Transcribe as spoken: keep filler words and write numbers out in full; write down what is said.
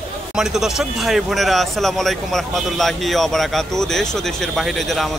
সম্মানিত দর্শক ভাই বোনেরা, আসসালামু আলাইকুম রহমতুল্লাহি ওয়া বারাকাতু। দেশ ও দেশের বাইরে যারা আমাদের